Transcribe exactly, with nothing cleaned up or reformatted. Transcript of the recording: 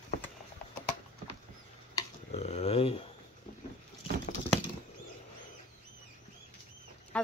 All right.